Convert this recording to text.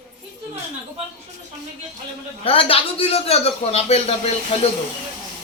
কিচ্ছু করে না, গোপাল কৃষ্ণের সামনে গিয়ে থালে মধ্যে। হ্যাঁ, দাদু দিল তো এতক্ষণ আপেল টাপেল খাইলো তো।